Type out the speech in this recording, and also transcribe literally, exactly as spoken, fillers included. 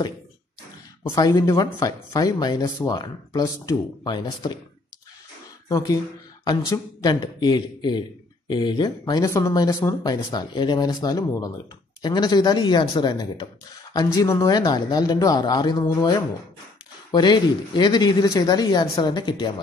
three. അപ്പോൾ five into one five, five minus one plus two minus three. നോക്കി, അഞ്ചും രണ്ട് ഏഴ്, ഏഴ് ഏഴ് മൈനസ് ഒന്ന് മൈനസ് മൂന്ന് മൈനസ് നാല്, ഏഴ് മൈനസ് നാല് മൂന്നെന്ന് കിട്ടും. എങ്ങനെ ചെയ്താലും ഈ ആൻസർ തന്നെ കിട്ടും. അഞ്ചിൽ നിന്ന് ഒന്ന് പോയാൽ നാല്, നാല് രണ്ട് ആറ്, ആറിൽ നിന്ന് മൂന്ന് പോയാൽ മൂന്ന്. ഒരേ രീതി, ഏത് രീതിയിൽ ചെയ്താലും ഈ ആൻസർ തന്നെ കിട്ടിയാൽ മതി.